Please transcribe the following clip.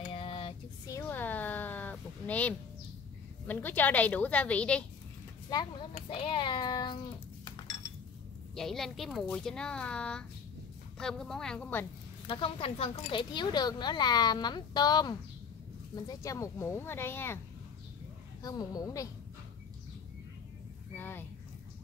Chút xíu bột nêm. Mình cứ cho đầy đủ gia vị đi. Lát nữa nó sẽ dậy lên cái mùi cho nó thơm cái món ăn của mình. Mà không, thành phần không thể thiếu được nữa là mắm tôm. Mình sẽ cho một muỗng ở đây ha. Hơn một muỗng đi. Rồi.